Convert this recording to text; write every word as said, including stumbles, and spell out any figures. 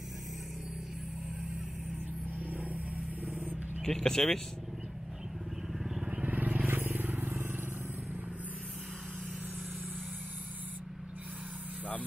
Okey, kasih habis.